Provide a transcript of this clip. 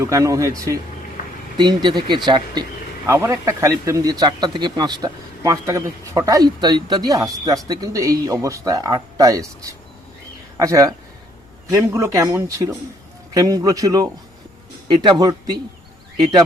ঢোকানো হয়েছে 3টে থেকে 4টে, আবার একটা খালি ফ্রেম দিয়ে 4টা থেকে 5টা, 5টা থেকে 6টা ইত্যাদি ইত্যাদি আস্তে আস্তে কিন্তু এই অবস্থায় 8টা এসছে। আচ্ছা, ফ্রেমগুলো কেমন ছিল? ফ্রেমগুলো ছিল এটা ভর্তি, এটা।